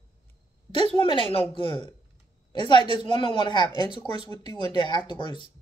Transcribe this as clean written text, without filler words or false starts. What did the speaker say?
This woman ain't no good. It's like this woman want to have intercourse with you and then afterwards